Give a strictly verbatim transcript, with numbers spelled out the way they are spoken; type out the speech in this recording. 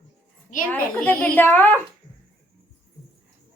ఏం తల్లి? బిడ్డ.